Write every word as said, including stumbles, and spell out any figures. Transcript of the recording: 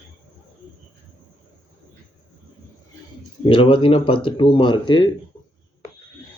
இதில் பார்த்தீங்கன்னா பத்து டூ மார்க்கு.